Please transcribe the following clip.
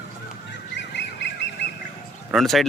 రెండు సైడ్లు.